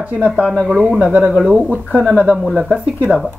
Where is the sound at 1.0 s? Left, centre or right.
Right.